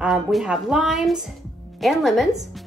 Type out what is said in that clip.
We have limes and lemons.